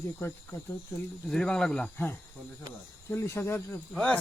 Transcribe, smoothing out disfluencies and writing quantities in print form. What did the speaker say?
যে কত? জুড়ি বাংলাগুলা? হ্যাঁ, 40,000।